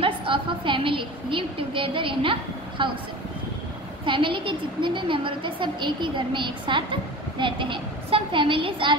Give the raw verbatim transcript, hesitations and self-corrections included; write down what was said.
Members of a family live together in a house. Family के जितने भी member होते हैं, सब एक ही घर में एक साथ रहते हैं। Some families are.